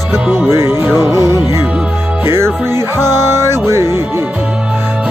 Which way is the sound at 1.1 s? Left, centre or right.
Right.